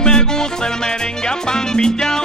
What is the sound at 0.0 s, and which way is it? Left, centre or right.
Music, left.